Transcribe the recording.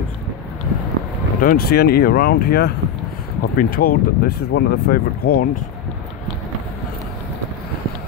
I don't see any around here. I've been told that this is one of the favourite haunts.